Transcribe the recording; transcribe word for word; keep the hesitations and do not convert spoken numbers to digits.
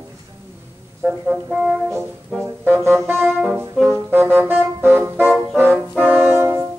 (no speech)